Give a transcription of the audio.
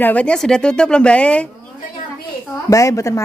Dawetnya sudah tutup loh, Mbak. Mbak mboten.